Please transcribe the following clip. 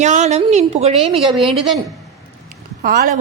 ஞானம் நின் புகழே மிக வேண்டுதன். ஆள.